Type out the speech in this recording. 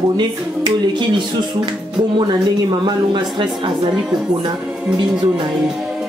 Abonné, toleki lisusu bomona ndenge mama Longa Stress Azali kopona mbinzo na ye.